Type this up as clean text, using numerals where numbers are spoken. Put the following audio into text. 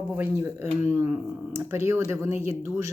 Випробувальні періоди, вони є дуже.